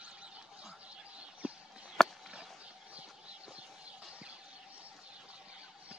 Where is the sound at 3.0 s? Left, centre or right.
Right.